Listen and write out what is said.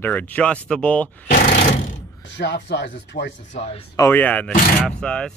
They're adjustable. Shaft size is twice the size. Oh yeah, and the shaft size.